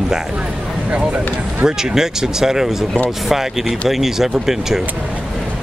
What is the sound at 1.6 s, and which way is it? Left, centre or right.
Speech, centre.